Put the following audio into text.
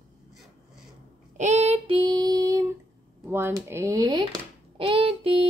18. 1 8 18.